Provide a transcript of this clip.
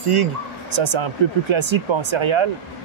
Figues, ça c'est un peu plus classique, pas en céréales.